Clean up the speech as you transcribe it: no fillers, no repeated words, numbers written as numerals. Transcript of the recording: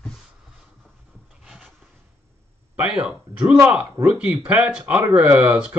Bam! Drew Lock, rookie patch autographs.